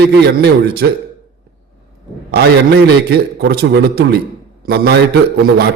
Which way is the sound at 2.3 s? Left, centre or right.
Right.